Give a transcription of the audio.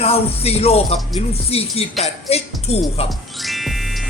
Ground Zero ครับในรุ่น C-8 X2 ครับ